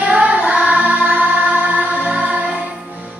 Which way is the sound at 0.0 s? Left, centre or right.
Right.